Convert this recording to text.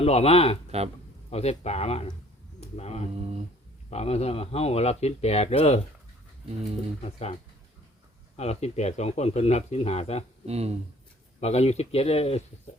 ล้อมา ครับ เอาเส้นป่ามานะป่ามา อืม ป่ามาซะเฮาก็รับศีลแปดเด้อ อืม มาสร้างเฮารับศีลแปดสองคนเพิ่นรับศีลห้าซะ อืม บักอายุ17เลย